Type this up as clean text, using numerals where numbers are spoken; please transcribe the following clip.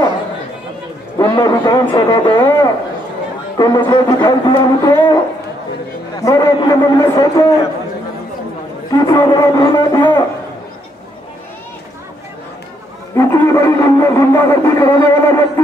जब मैं विधानसभा गया तो मुझे दिखाई दिया मित्रों, मैंने अपने मन में सोचा कि इतना बड़ा भूमाफिया, इतनी बड़ी गुंडागर्दी कराने वाला व्यक्ति।